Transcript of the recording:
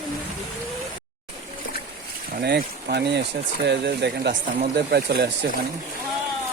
অনেক পানি এসেছে, যে দেখেন রাস্তার মধ্যে প্রায় চলে আসছে পানি।